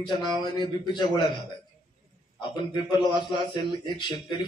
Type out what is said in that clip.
नावाने बीपीच्या गोळ्या खात आहेत. आपण पेपरला वाचला असेल, एक शेतकरी.